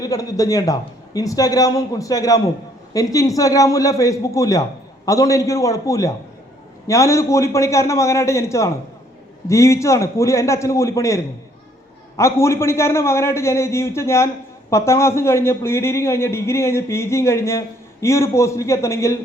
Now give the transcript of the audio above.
കിടന്ന് യുദ്ധം ചെയ്യണ്ട. ഇൻസ്റ്റാഗ്രാമും കുൻസ്റ്റാഗ്രാമും, എനിക്ക് ഇൻസ്റ്റാഗ്രാമും ഇല്ല, ഫേസ്ബുക്കും ഇല്ല, അതുകൊണ്ട് എനിക്കൊരു കുഴപ്പമില്ല. ഞാനൊരു കൂലിപ്പണിക്കാരന്റെ മകനായിട്ട് ജനിച്ചതാണ്, ജീവിച്ചതാണ്. എന്റെ അച്ഛന് കൂലിപ്പണിയായിരുന്നു. ആ കൂലിപ്പണിക്കാരന്റെ മകനായിട്ട് ജീവിച്ച ഞാൻ 10ാം ക്ലാസ് കഴിഞ്ഞ് പ്രീ ഡിഗ്രി കഴിഞ്ഞ് ഡിഗ്രി കഴിഞ്ഞ് PGയും കഴിഞ്ഞ് ഈ ഒരു പോസ്റ്റിലേക്ക് എത്തണമെങ്കിൽ.